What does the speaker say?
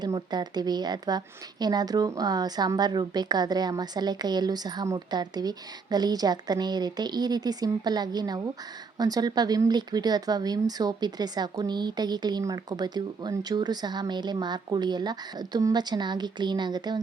ಮುಟ್ತಾ ಇರ್ತೀವಿ, ಅಥವಾ ಏನಾದರೂ ಸಾಂಬಾರು ರುಬ್ಬಬೇಕಾದ್ರೆ ಆ ಮಸಾಲೆ ಕೈಯಲ್ಲೂ ಸಹ ಮುಟ್ತಾ ಇರ್ತೀವಿ, ಗಲೀಜಾಗ್ತಾನೇ ಇರುತ್ತೆ. ಈ ರೀತಿ ಸಿಂಪಲ್ಲಾಗಿ ನಾವು ಒಂದು ಸ್ವಲ್ಪ ವಿಮ್ ಲಿಕ್ವಿಡು ಅಥವಾ ವಿಮ್ ಸೋಪ್ ಇದ್ದರೆ ಸಾಕು, ನೀಟಾಗಿ ಕ್ಲೀನ್ ಮಾಡ್ಕೊಬೋದು. ಒಂಚೂರು ಸಹ ಮೇಲೆ ಮಾರ್ಕ್ ಉಳಿಯಲ್ಲ, ತುಂಬ ಚೆನ್ನಾಗಿ ಕ್ಲೀನ್ ಆಗುತ್ತೆ. ಒಂದು.